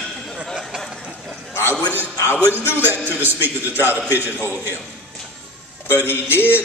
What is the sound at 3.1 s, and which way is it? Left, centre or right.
Speech, right.